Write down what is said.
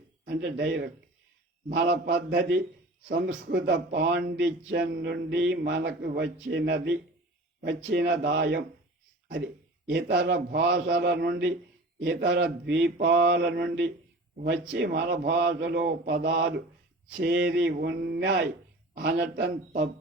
అంటే డైరెక్ట్. మన పద్ధతి సంస్కృత పాండిత్యం నుండి మనకు వచ్చిన దాయం. అది ఇతర భాషల నుండి, ఇతర ద్వీపాల నుండి వచ్చి మన భాషలో పదాలు చేరి ఉన్నాయి అనటం తప్పు.